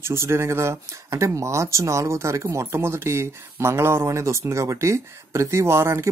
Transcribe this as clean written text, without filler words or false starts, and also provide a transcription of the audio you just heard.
ట్యూస్డేనే కదా. అంటే మార్చి 4వ తారీఖు మొట్టమొదటి మంగళవారం అనేది వస్తుంది కాబట్టి ప్రతి వారానికి.